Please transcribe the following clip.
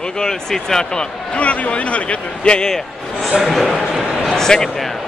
We'll go to the seats now. Come up. Do whatever you want. You know how to get there. Yeah. Second down. Second down.